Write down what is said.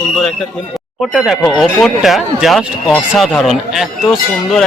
সুন্দর একটা থিম। ওপরটা দেখো, ওপরটা জাস্ট অসাধারণ, এত সুন্দর।